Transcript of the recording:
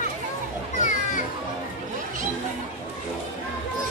Ada kegiatan dengan.